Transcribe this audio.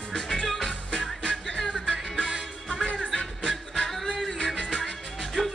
You look nice, you're everything nice. A man is incomplete without a lady in his life. You.